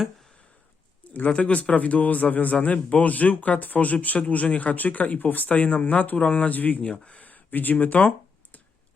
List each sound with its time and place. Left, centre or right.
1.1 s speech: left
6.8 s speech: left
7.2 s speech: left
8.5 s computer keyboard: left